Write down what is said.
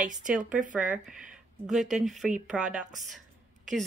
I still prefer gluten-free products because